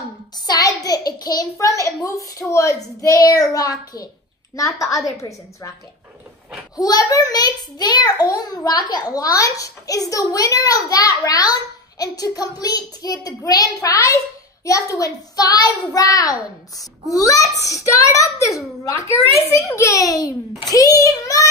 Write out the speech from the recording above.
side that it came from, it moves towards their rocket, not the other person's rocket. Whoever makes their own rocket launch is the winner of that round, and to get the grand prize, you have to win 5 rounds. Let's start up this rocket racing game. Team